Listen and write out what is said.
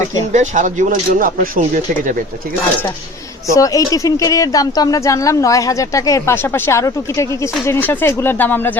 কিনবে সারা জীবনের জন্য আপনার সঙ্গে থেকে যাবে এটা, ঠিক আছে? আচ্ছা, সো এই টিফিন ক্যারিয়ার দাম তো আমরা জানলাম 9000 টাকা। এর পাশাপাশি আরো টুকিটাকি কিছু জিনিস আছে, এগুলোর দাম আমরা।